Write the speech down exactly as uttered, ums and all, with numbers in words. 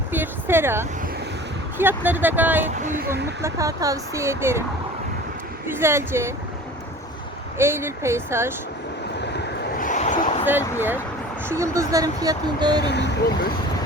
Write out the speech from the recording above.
Bir sera. Fiyatları da gayet uygun. Mutlaka tavsiye ederim. Güzelce. Eylül Peyzaj. Çok güzel bir yer. Şu yıldızların fiyatını da öğreneyim. on beş.